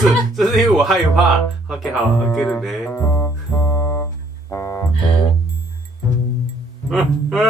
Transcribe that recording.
这是因为我害怕。OK，好，开るね。